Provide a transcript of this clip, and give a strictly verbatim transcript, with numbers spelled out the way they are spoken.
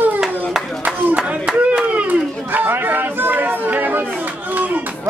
All right, guys, let's face the cameras.